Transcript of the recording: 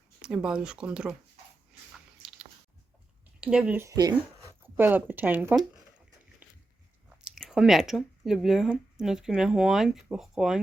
І бавлюсь контру. Дивлюсь фільм. Купила печенько. Хом'ячу. Люблю його. Воно таке м'ягоньке, пухконьке.